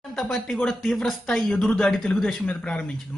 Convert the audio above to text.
Janata party కూడా తీవ్రస్థాయి ఎదురుదాడి తెలుగుదేశం మీద ప్రారంభించింది.